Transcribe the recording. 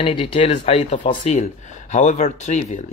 Any details، أي تفاصيل، however trivial.